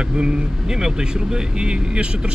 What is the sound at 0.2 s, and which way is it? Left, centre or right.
Speech, centre.